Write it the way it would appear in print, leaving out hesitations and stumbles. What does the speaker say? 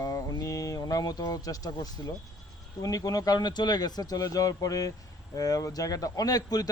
উনি ওনার মতো চেষ্টা করছিল, তো উনি কোনো কারণে চলে গেছে। চলে যাওয়ার পরে জায়গাটা অনেক।